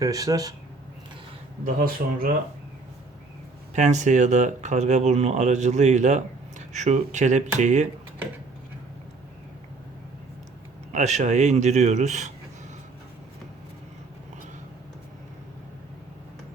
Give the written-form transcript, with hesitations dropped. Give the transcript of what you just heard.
Arkadaşlar. Daha sonra pense ya da karga burnu aracılığıyla şu kelepçeyi aşağıya indiriyoruz.